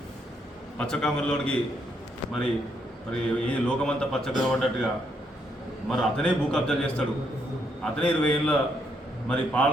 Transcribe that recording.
పచ్చకామెరలోనికి మరి మరి ఏ లోకమంతా పచ్చ కనబడ్డట్టుగా మరి అతనే భూ కబ్జాలు చేస్తాడు. అతనే 20 ఏళ్ళ మరి పాలన.